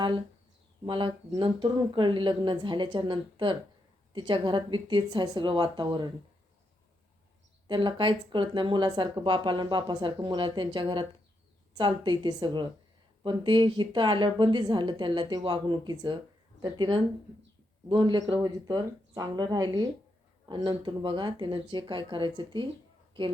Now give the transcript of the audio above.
मला नंतरून कळली, लग्न झाल्याच्या नंतर तिच्या घरात बी तेच आहे सगळं वातावरण. त्यांना काहीच कळत नाही, मुलासारखं बापाला आणि बापासारखं मुलाला त्यांच्या घरात चालतंय ते सगळं. पण ते हिथं आल्यावर बंदी झालं त्यांना ते वागणुकीचं. तर तिनं दोन लेकरं होती तर चांगलं राहिली आणि नंतर बघा तिनं जे काय करायचं ती केलं.